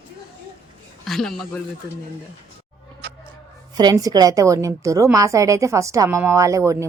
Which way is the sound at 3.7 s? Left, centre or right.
Centre.